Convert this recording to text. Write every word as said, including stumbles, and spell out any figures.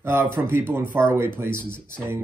uh, from people in faraway places saying,